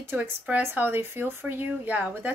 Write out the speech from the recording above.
To express how they feel for you. Yeah, with that.